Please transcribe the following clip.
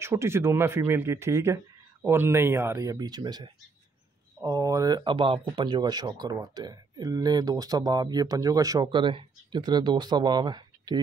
छोटी सी दुम है फीमेल की, ठीक है, और नहीं आ रही है बीच में से। और अब आपको पंजों का शौक़ करवाते हैं। ले दोस्त अब आप ये पंजों का शौक़ करें, जितने दोस्त अब आप हैं।